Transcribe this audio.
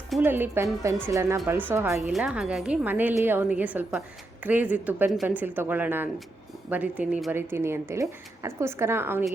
ಸ್ಕೂಲಲ್ಲಿ ಪೆನ್ ಪೆನ್ಸಿಲನ್ನು ಬಳಸೋ ಹಾಗಿಲ್ಲ. ಹಾಗಾಗಿ ಮನೆಯಲ್ಲಿ ಅವನಿಗೆ ಸ್ವಲ್ಪ ಕ್ರೇಜ್ ಇತ್ತು, ಪೆನ್ ಪೆನ್ಸಿಲ್ ತೊಗೊಳ್ಳೋಣ, ಬರಿತೀನಿ ಬರಿತೀನಿ ಅಂತೇಳಿ. ಅದಕ್ಕೋಸ್ಕರ ಅವನಿಗೆ.